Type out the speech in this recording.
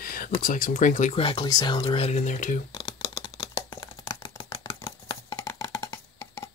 Looks like some crinkly crackly sounds are added in there too.